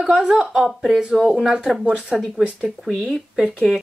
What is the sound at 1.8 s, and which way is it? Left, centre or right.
Speech, right.